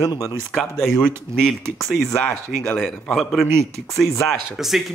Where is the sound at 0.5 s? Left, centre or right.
Centre.